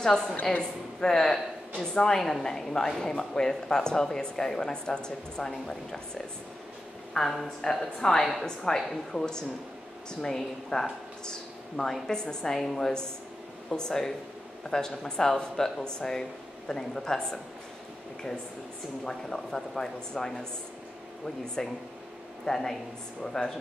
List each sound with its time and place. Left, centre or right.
0.0 s speech: centre
0.5 s a woman's voice: left
1.1 s speech: centre
7.2 s a woman's voice: centre
7.8 s speech: centre
19.0 s speech: centre
21.6 s a woman's voice: centre